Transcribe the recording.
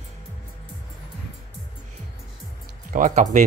Các bác cọc tiền.